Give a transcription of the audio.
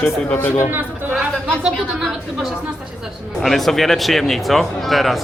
I dlatego. W Bangkoku to nawet chyba 16 się zaczyna. Ale jest o wiele przyjemniej, co? Teraz.